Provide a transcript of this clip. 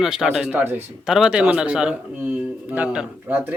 Start అయింది. Start చేసి. తర్వాత ఏమన్నారు సార్? డాక్టర్? రాత్రి.